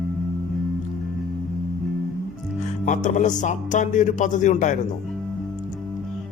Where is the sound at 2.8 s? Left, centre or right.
Left.